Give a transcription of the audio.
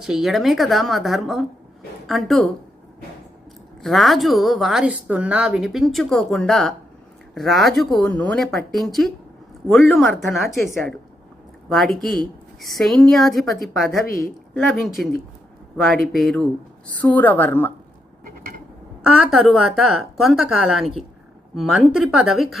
చెయ్యడమే కదా మా ధర్మం అంటూ రాజు వారిస్తున్నా వినిపించుకోకుండా రాజుకు నూనె పట్టించి ఒళ్ళు మర్దన చేశాడు. వాడికి సైన్యాధిపతి పదవి లభించింది. వాడి పేరు శూరవర్మ. ఆ తరువాత కొంతకాలానికి మంత్రి పదవి.